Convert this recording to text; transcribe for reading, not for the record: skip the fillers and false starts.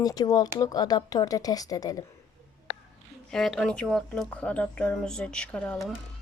12 voltluk adaptörde test edelim. Evet, 12 voltluk adaptörümüzü çıkaralım.